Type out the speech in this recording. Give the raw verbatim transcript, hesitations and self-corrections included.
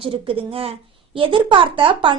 இருக்குதுங்க. எதிர்பார்த்த பண.